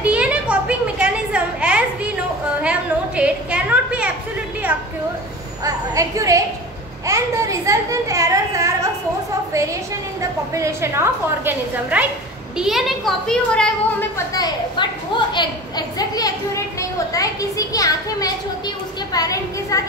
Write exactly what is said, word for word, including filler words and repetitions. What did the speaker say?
D N A copying mechanism, as we know, uh, have noted, cannot be absolutely accurate and the resultant errors are a source of variation in the population of organism, right? D N A copy हो रहा है वो हमें पता है, but वो exactly accurate नहीं होता है। किसी की आंखें मैच होती है उसके पेरेंट के साथ।